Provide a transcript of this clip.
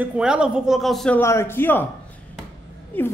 Com ela, eu vou colocar o celular aqui, ó. E